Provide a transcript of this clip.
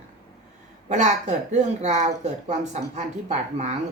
เวลาเกิดเรื่องราวเกิดความสัมพันธ์ที่บาดหมาง